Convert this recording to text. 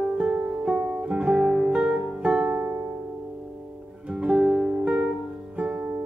(no speech)